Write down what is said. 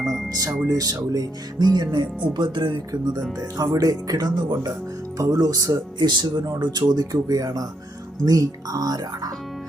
ശൗലേ ശൗലേ, നീ എന്നെ ഉപദ്രവിക്കുന്നതെന്ത്? അവിടെ കിടന്നുകൊണ്ട് പൗലോസ് യേശുവിനോട് ചോദിക്കുകയാണ്, നീ ആരാണ്?